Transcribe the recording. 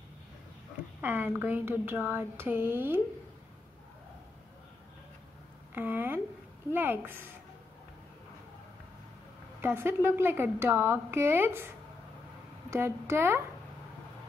And going to draw a tail and legs. Does it look like a dog, kids? Da da.